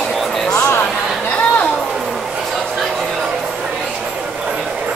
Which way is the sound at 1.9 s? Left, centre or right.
Centre.